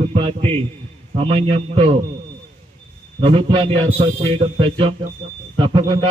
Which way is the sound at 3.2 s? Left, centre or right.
Centre.